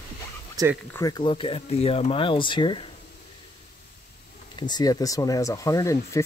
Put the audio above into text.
Take a quick look at the miles here. You can see that this one has 150.